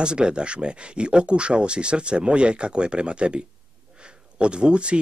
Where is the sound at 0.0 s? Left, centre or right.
Right.